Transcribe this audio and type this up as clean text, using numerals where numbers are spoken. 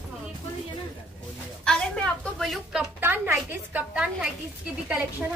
अगर मैं आपको बोलूँ कप्तान नाइटीज, कप्तान नाइटीज की भी कलेक्शन।